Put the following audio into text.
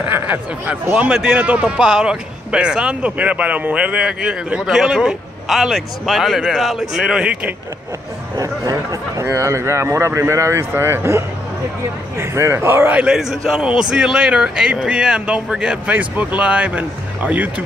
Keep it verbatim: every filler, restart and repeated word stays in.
Juan me tiene todos estos pájaros aquí besando. Mira, mira, para la mujer de aquí, ¿cómo te llamas tú? Killing Me. Alex, my name is Alex, mira, Alex. Little Hickey. Mira, Alex, vea, amor a primera vista, eh. Mira. All right, ladies and gentlemen, we'll see you later, eight p m. Don't forget Facebook Live and our YouTube.